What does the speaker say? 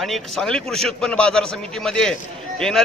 आणि सांगली कृषी उत्पन्न बाजार समितीमध्ये येणारे.